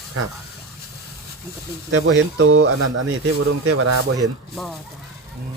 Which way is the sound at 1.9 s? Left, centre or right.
Right.